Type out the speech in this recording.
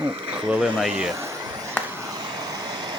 Ну, хвилина є.